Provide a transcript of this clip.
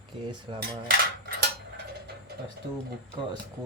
Okey, selamat. Lepas tu buka skru.